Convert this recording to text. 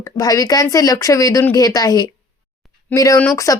भाविकांचे लक्ष वेधून घेत आहे. मिरवणूक.